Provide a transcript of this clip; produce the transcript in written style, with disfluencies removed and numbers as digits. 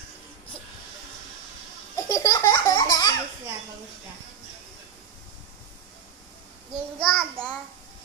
Bagus ka, bagus ka. Jenggot.